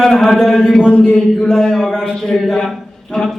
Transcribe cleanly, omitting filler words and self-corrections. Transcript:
হাজার জীবন দিয়ে জুলাই অগাস্টের ছাত্র।